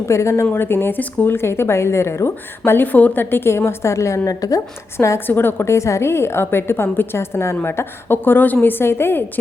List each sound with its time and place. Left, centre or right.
0.1 s a woman's voice: left
4.9 s a woman's voice: left